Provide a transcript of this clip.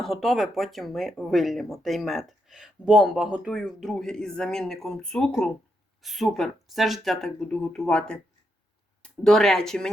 Готове, потім ми виллємо той мед. Бомба, готую вдруге із замінником цукру. Супер! Все життя так буду готувати. До речі, мені.